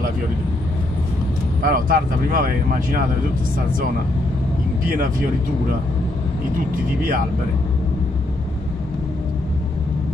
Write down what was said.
La fioritura. Però tarda primavera, immaginatevi tutta questa zona in piena fioritura di tutti i tipi di alberi.